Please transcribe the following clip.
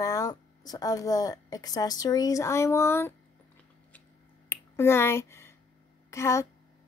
Amounts of the accessories I want. And then I